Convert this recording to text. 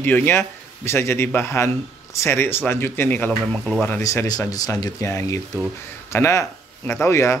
Videonya bisa jadi bahan seri selanjutnya nih kalau memang keluar nanti seri selanjutnya gitu. Karena nggak tahu ya.